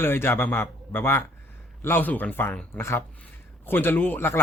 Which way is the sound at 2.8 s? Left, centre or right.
Left.